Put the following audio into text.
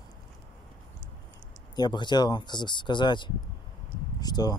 Я бы хотел вам сказать, что